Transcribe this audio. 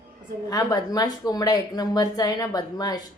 हा बदमाश कोंबडा एक नंबरचा आहे ना बदमाश.